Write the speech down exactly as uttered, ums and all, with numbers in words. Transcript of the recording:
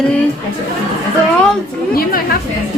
ยิ้มหน่อยครับ